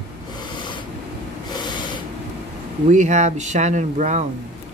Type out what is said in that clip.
We have Shannon Brown.